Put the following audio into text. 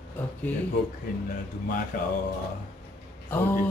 Ik heb ook in Dumacao. Oh.